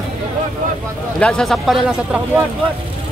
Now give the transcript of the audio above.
Sasampa na lang sa truck yan.